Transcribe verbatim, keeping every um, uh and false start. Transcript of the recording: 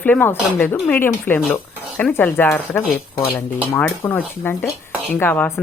Flame అవసరం లేదు, medium ఫ్లేమ్లో, కానీ చాలా జాగ్రత్తగా వేపుకోవాలండి. మాడుకుని వచ్చిందంటే ఇంకా ఆ వాసన.